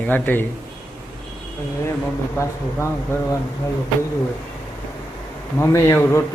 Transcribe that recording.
કાઢે. એ મમ્મી પાછું કામ કરવાનું ચાલુ કર્યું હોય. મમ્મી એવું રોટલી.